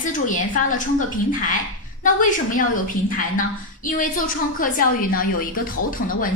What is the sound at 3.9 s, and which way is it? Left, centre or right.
Speech, left.